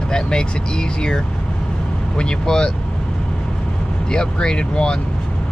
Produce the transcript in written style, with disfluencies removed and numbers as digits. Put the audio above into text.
That makes it easier when you put the upgraded one.